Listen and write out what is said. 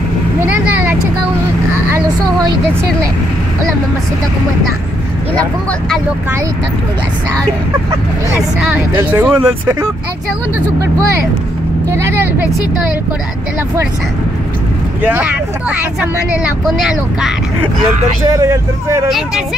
Mirar a la chica a los ojos y decirle, hola mamacita, ¿cómo está? Y la pongo alocadita, tú ya sabes. Tú ya sabes. El segundo, el segundo. El segundo superpoder, tirar el besito de la fuerza. Ya. Ya, toda esa mano la pone a locar. Y el tercero, y el tercero. El tercero.